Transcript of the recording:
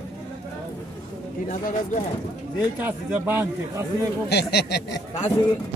3000। যে কাছে বানছে কাছে।